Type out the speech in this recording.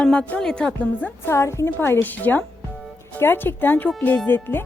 Magnolia tatlımızın tarifini paylaşacağım. Gerçekten çok lezzetli.